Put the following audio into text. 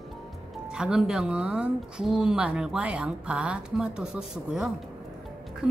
작은 병은 구운 마늘과 양파, 토마토 소스고요. 큰